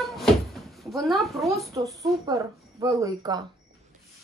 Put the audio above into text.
Вона просто супер велика.